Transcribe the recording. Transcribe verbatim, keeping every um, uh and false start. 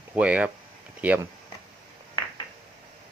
ถ้วยครับกระเทียม